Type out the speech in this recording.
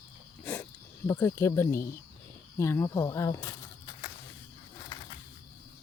บ่เคยเก็บบ่อนนี้ ย่างมาพ้อเอา